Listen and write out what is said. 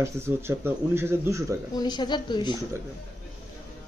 আসতেছে হচ্ছে আপনার 19,200 টাকা। 19,200 টাকা।